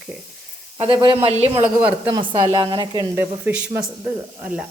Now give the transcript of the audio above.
Okay, അതേപോലെ മല്ലിമുളക് വറുത്ത മസാല അങ്ങനെയൊക്കെ ഉണ്ട്. ഇപ്പോൾ ഫിഷ് ഇത് അല്ല.